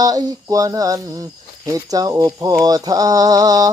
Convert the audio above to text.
ยกว่านั้น ให้เจ้าพ้อทา